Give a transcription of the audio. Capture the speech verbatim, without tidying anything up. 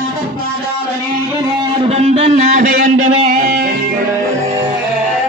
నాశయంతమే.